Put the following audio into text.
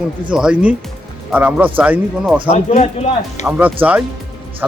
কিছু হয়নি, আর আমরা চাইনি কোনো অশান্তি, আমরা চাই।